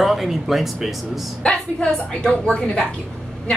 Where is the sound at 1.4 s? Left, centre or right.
Centre.